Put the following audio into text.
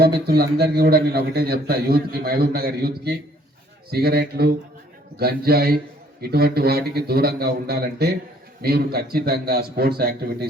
మిత్రులందరికీ కూడా నేను ఒకటే చెప్తా, యూత్కి, మహబూబ్ నగర్ యూత్కి సిగరెట్లు, గంజాయి ఇటువంటి వాటికి దూరంగా ఉండాలంటే మీరు ఖచ్చితంగా స్పోర్ట్స్ యాక్టివిటీస్.